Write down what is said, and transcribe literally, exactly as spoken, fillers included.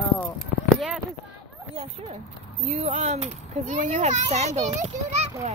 Oh, yeah, cause, yeah, sure. You, um, cause when you have sandals.